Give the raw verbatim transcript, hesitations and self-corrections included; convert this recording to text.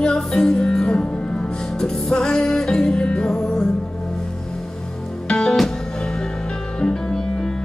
You're feeling cold, put fire in your bone.